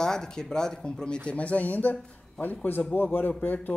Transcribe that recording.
De quebrar, de comprometer mais ainda. Olha que coisa boa, agora eu aperto.